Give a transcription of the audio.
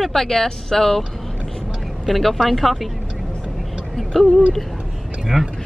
Trip, I guess, so gonna go find coffee and food. Yeah.